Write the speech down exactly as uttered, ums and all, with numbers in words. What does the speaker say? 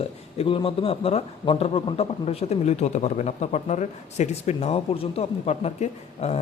এগুলোর মাধ্যমে আপনারা ঘন্টার পর ঘন্টা পার্টনারের সাথে মিলিত হতে পারবেন। আপনার পার্টনারের স্যাটিসফাইড না হওয়া পর্যন্ত আপনি পার্টনারকে।